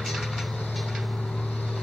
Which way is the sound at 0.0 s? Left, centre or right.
Centre.